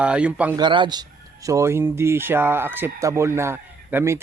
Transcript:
Yung pang garage. So hindi siya acceptable na gamitin.